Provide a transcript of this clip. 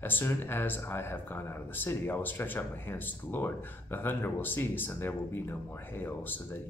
As soon as I have gone out of the city, I will stretch out my hands to the Lord. The thunder will cease, and there will be no more hail, so that